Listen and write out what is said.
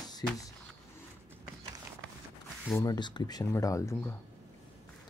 वो मैं डिस्क्रिप्शन में डाल दूँगा।